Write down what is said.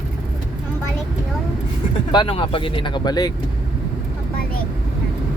Ang balik yun. Paano nga pag hindi nakabalik? Pabalik na.